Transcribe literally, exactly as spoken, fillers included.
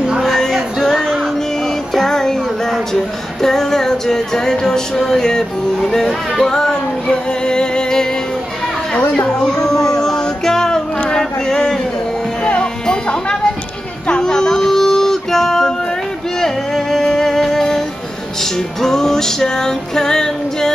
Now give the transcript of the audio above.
为对你太了解，太了解，再多说也不能挽回。不告而别，对，我从那边一直找找到。不告而别，是不想看见。